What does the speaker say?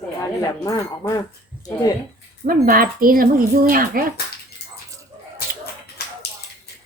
เรียบมากออกมาโอเค มันบาดตีนแล้วมันสิอยู่ยากเด้อ